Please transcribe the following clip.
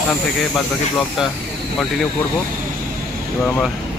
এখান থেকে বাদবাকি ব্লগটা কন্টিনিউ করব। এবার আমরা